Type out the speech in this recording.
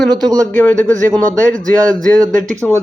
উত্তরগুলো কীভাবে দেখবে, যে কোনো অধ্যায়ের যে যে অধ্যায়ের টিকগুলো।